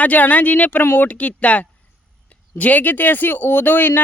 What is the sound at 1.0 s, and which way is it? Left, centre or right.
Speech, left.